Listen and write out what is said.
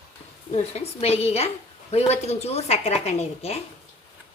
ನೋಡಿ ಫ್ರೆಂಡ್ಸ್, ಬೆಳಿಗ್ಗೆ ಈಗ ಹೊಯ್ವತ್ತಿಗೆ ಒಂಚೂರು ಸಕ್ಕರೆ ಹಾಕೊಂಡೆ ಇದಕ್ಕೆ.